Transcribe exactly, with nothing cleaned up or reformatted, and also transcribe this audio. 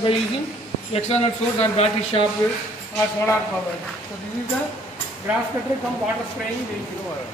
By using external source or battery shop or solar power. So this is the grass cutter cum water spraying vehicle.